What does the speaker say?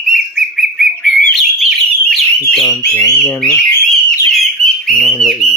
Xin chào toàn thể anh em nhé. Hôm nay lại.